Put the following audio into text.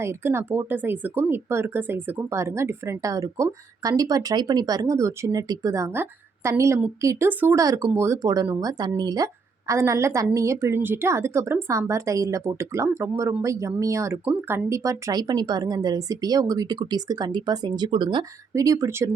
இருக்குது. நான் போட்ட சைஸுக்கும் இப்போ இருக்க சைஸுக்கும் பாருங்கள் டிஃப்ரெண்ட்டாக இருக்கும். கண்டிப்பாக ட்ரை பண்ணி பாருங்கள். அது ஒரு சின்ன டிப்பு தாங்க. தண்ணியில் முக்கிட்டு சூடாக இருக்கும்போது போடணுங்க தண்ணியில். அதை நல்லா தண்ணியை பிழிஞ்சிட்டு அதுக்கப்புறம் சாம்பார் தயிரில் போட்டுக்கலாம். ரொம்ப ரொம்ப யம்மியாக இருக்கும். கண்டிப்பாக ட்ரை பண்ணி பாருங்கள் இந்த ரெசிபியை. உங்கள் வீட்டு குட்டீஸ்க்கு கண்டிப்பாக செஞ்சு கொடுங்க. வீடியோ பிடிச்சிருந்தா.